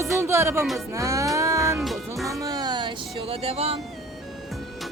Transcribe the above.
Bozuldu arabamız. Lan bozulmamış. Yola devam.